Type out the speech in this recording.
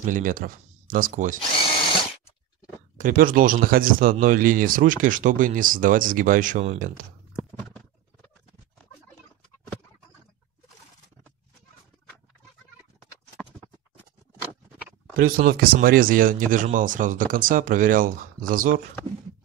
Миллиметров насквозь. Крепеж должен находиться на одной линии с ручкой, чтобы не создавать изгибающего момента. При установке самореза я не дожимал сразу до конца, проверял зазор.